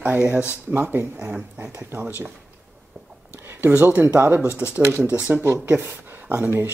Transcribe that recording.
mapping technology. The resulting data was distilled into a simple GIF animation.